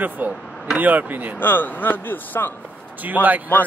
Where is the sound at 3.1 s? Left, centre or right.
Right.